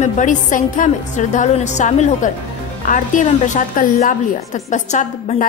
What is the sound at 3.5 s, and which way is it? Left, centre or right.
A woman's voice, left.